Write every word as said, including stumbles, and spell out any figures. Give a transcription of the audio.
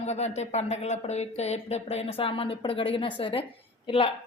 కదా, అంటే పండగలప్పుడు ఎప్పుడెప్పుడైనా సామాన్లు ఎప్పుడు కడిగినా సరే ఇలా.